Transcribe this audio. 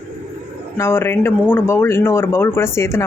நான் ஒரு 2-3 பவுல், இன்னும் ஒரு பவுல் கூட சேர்த்து நான்.